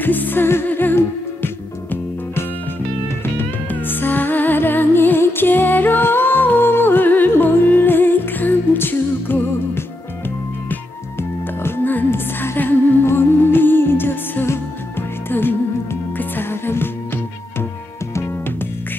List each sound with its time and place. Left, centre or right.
0.0 s music: left
18.1 s music: left